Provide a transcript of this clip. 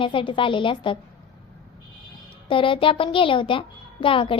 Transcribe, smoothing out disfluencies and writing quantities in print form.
आलेल्या असतात. तर त्या पण गेल्या होत्या गावाकडे.